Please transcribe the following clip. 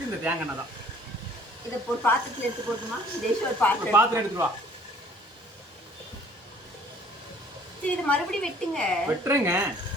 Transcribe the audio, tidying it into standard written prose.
இந்த தேங்காய் எண்ணெய் தான். இதை ஒரு பாத்திரத்துல எடுத்து போட்டுமா? தேஷ் ஒரு பாத்திரம். பாத்திரம் எடுத்துட்டு வா. சரி, இதை மறுபடியும் வெட்டுங்க. வெட்டுறேங்க.